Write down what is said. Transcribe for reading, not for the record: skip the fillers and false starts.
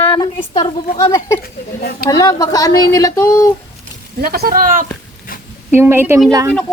Nag-istorbo po kami. Hala, baka ano yun nila to. Hala, kasarap. Yung maitim lang.